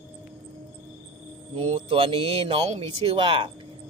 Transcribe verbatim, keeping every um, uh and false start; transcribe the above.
งูตัวนี้น้องมีชื่อว่า